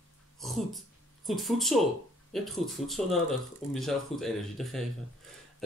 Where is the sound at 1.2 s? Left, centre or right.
Centre.